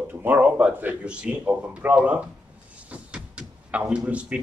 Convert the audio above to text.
Tomorrow, but you see, open problem, and we will speak.